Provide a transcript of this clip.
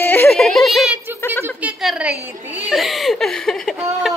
चुपके चुपके कर रही थी।